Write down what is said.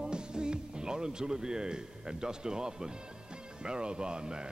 Laurence Olivier and Dustin Hoffman, Marathon Man.